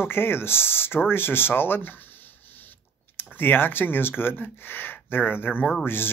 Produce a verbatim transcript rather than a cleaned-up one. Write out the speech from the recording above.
Okay. The stories are solid. The acting is good. They're, they're more reserved.